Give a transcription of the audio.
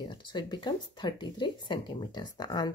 So it becomes 33 centimeters. The answer.